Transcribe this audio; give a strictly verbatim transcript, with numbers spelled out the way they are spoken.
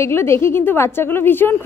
এগুলো দেখে কিন্তু বাচ্চাগুলো ভীষণ।